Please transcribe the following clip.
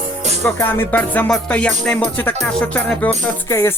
Kochamy bardzo mocno, jak najmocniej, tak nasza czarna białostocka jest.